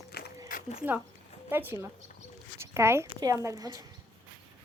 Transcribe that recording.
Więc no, lecimy. Czekaj. Czy ja mam nagrywać?